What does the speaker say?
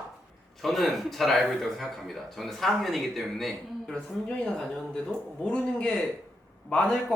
저는 잘 알고 있다고 생각합니다. 저는 4학년이기 때문에. 그래서 3년이나 다녔는데도 모르는 게 많을 것.